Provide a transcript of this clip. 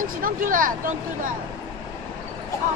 Don't do that. Don't do that.